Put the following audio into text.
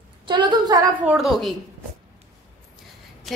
चलो तुम सारा फोड़ दोगी।